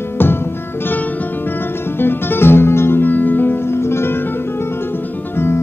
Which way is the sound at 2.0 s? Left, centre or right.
Left.